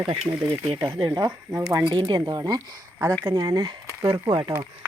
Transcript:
കഷ്ണം ഇത് കിട്ടി കേട്ടോ. ഇതുണ്ടോ, വണ്ടീന്റെ എന്തോ ആണ്. അതൊക്കെ ഞാൻ പെറുക്കുക കേട്ടോ.